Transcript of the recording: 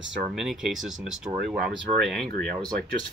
There are many cases in the story where I was very angry. I was like, just